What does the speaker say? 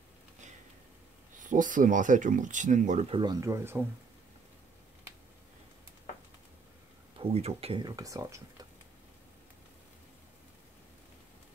소스 맛에 좀 묻히는 거를 별로 안 좋아해서 보기 좋게 이렇게 싸줍니다.